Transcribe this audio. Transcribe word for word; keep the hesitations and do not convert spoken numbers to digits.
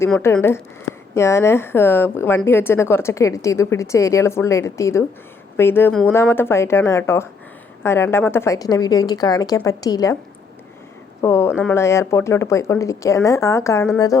ബുദ്ധിമുട്ടുണ്ട്. ഞാൻ വണ്ടി വെച്ച് തന്നെ കുറച്ചൊക്കെ എഡിറ്റ് ചെയ്തു, പിടിച്ച ഏരിയകൾ ഫുൾ എഡിറ്റ് ചെയ്തു. അപ്പോൾ ഇത് മൂന്നാമത്തെ ഫ്ലൈറ്റാണ് കേട്ടോ. ആ രണ്ടാമത്തെ ഫ്ലൈറ്റിന്റെ വീഡിയോ എനിക്ക് കാണിക്കാൻ പറ്റിയില്ല. അപ്പോൾ നമ്മൾ എയർപോർട്ടിലോട്ട് പോയിക്കൊണ്ടിരിക്കുകയാണ്. ആ കാണുന്നത്.